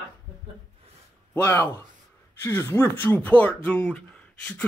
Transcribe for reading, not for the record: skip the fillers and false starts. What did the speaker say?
Wow. She just ripped you apart, dude. She took